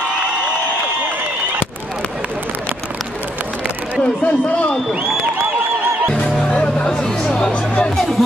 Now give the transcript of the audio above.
Ser sera hatin.